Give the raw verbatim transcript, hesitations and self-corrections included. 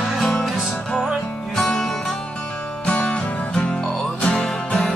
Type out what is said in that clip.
Disappoint you or leave a bad.